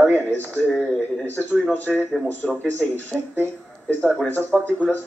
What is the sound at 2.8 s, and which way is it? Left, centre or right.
Speech, left.